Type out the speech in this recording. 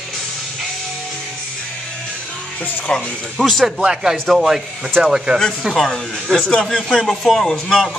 This is car music. Who said black guys don't like Metallica? This is car music. The stuff you were playing before was not